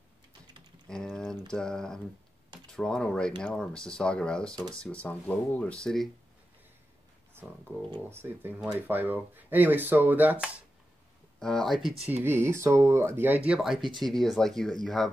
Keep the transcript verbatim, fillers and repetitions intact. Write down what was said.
And uh, I'm in Toronto right now, or Mississauga rather, so let's see what's on Global or City. It's on Global, same thing, Hawaii five oh. Anyway, so that's uh, I P T V. So the idea of I P T V is like you, you have